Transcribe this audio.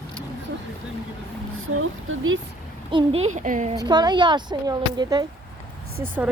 Soyuqdur biz indi Dükanın yarısının yolunu gedək. Siz sonra.